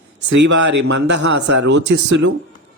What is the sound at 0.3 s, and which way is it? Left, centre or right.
Speech, right.